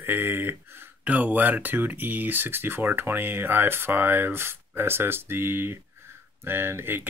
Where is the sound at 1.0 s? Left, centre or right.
Right.